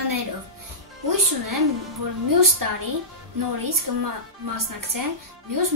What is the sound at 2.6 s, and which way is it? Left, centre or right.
Speech, right.